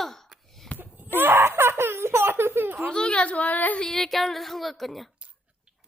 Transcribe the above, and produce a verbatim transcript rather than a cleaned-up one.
구독이와 좋아요를 해서 이렇게 하는데 성공했군요.